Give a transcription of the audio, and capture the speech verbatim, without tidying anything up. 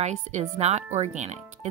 Rice is not organic.